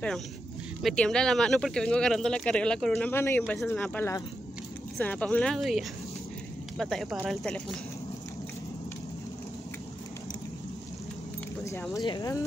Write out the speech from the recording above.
Pero me tiembla la mano porque vengo agarrando la carriola con una mano y en veces me da para el lado. Se me va para un lado y ya. Batallo para agarrar el teléfono. Pues ya vamos llegando.